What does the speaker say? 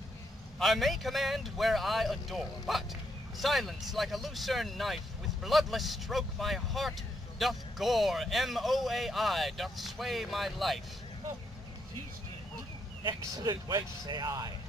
I may command where I adore, but silence like a lucerne knife, with bloodless stroke my heart doth gore, Moai doth sway my life. Excellent wench, say I.